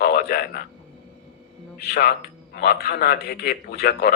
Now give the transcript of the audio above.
পাওয়া যায় না। 7. মাথা না ঢেকে পূজা করা।